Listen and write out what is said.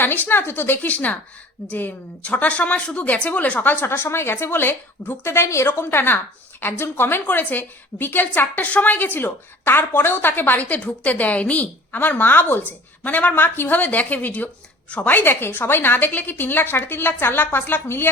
জানিস না, তুই তো দেখিস না যে 6টার সময় শুধু গেছে বলে, সকাল 6টার সময় গেছে বলে ঢুকতে দেয়নি এরকমটা না। একজন কমেন্ট করেছে বিকেল 4টের সময় গেছিল, তারপরেও তাকে বাড়িতে ঢুকতে দেয়নি। আমার মা বলছে, মানে আমার মা কিভাবে দেখে ভিডিও, সবাই দেখে, সবাই না দেখলে কি 3 লাখ, 3.5 লাখ, 4 লাখ, 5 লাখ মিলিয়ন।